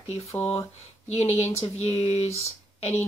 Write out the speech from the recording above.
You for uni interviews, any